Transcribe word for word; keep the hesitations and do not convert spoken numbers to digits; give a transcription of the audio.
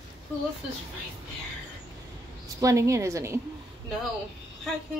Who else is right there? He's blending in, isn't he? No. I can.